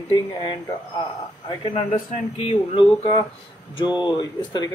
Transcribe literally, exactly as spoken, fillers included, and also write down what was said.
And I can understand कि उन लोगों का जो इस तरीके।